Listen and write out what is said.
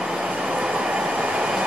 (no speech)